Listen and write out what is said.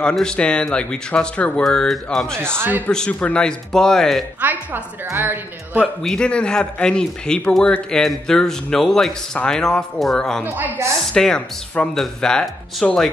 Understand, like, we trust her word. She's super, super nice, but I trusted her. I already knew. Like, but we didn't have any paperwork and there's no like sign off or stamps from the vet. So like